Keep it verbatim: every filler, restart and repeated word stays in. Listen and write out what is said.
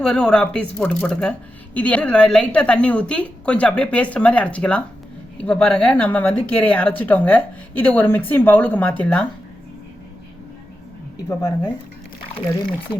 வெறும் ஒரு half teaspoon போட்டு போட்டுங்க. இது லைட்டாக தண்ணி ஊற்றி கொஞ்சம் அப்படியே பேஸ்ட் மாதிரி அரைச்சிக்கலாம். இப்போ பாருங்கள், நம்ம வந்து கீரையை அரைச்சிட்டோங்க. இதை ஒரு மிக்சிங் பவுலுக்கு மாற்றிடலாம். இப்போ பாருங்கள், இதை அப்படியே மிக்சிங்.